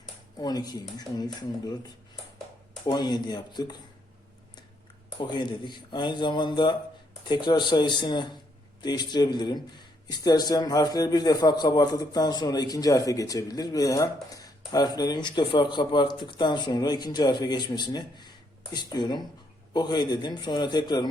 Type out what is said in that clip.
12'ymiş, 13, 14, 17 yaptık. OK dedik. Aynı zamanda tekrar sayısını değiştirebilirim. İstersem harfleri bir defa kabarttıktan sonra ikinci harfe geçebilir veya harfleri üç defa kabarttıktan sonra ikinci harfe geçmesini istiyorum. OK dedim. Sonra tekrar.